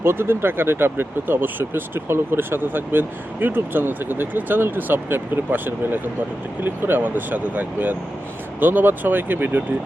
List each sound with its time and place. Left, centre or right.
0.0 s speech: right